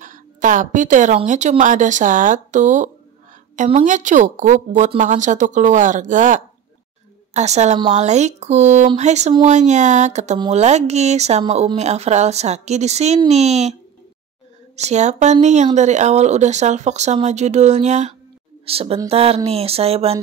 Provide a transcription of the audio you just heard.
Tapi terongnya cuma ada satu. Emangnya cukup buat makan satu keluarga? Assalamualaikum, hai semuanya, ketemu lagi sama Umi Afra Al-Saki di sini. Siapa nih yang dari awal udah salfok sama judulnya? Sebentar nih, saya bandingkan.